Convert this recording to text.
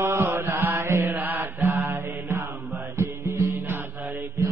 Lahira ta hinan bajini na sarkin.